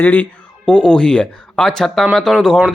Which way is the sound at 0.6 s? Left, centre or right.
Left.